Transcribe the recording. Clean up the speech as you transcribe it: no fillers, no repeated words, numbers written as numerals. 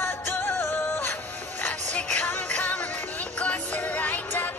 다시 캄캄한 이곳에 light up.